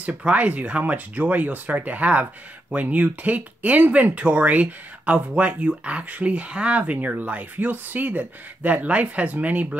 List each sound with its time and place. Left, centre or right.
0.2 s speech: right